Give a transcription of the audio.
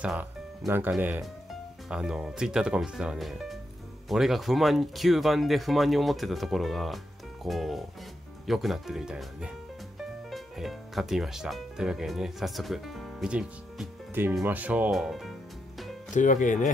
さあ、なんかね、ツイッターとか見てたらね、俺が旧版で不満に思ってたところが、こう、良くなってるみたいなね。はい、買ってみました。というわけでね、早速見ていってみましょう。というわけでね、